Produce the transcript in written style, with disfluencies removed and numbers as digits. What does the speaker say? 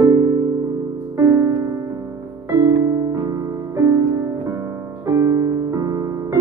(no speech)